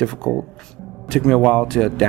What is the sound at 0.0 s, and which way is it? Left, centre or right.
Speech, centre.